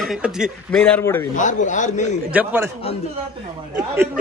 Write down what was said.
Main R ಬೋಡವಿ. R main. ಜಪ್ಪರ.